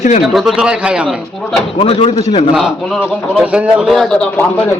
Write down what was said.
ছিলেন? টোটো চালাই খাই আমি। কোনো জড়িত ছিলেন না? কোনো রকম কোনো প্যাসেঞ্জার নিয়ে।